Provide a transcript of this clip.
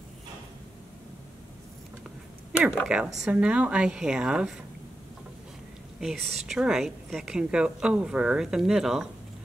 There we go. So now I have a stripe that can go over the middle.